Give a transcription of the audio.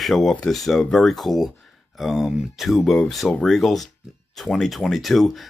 Show off this very cool tube of Silver Eagles 2022.